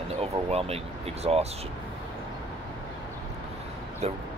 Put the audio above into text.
And overwhelming exhaustion. The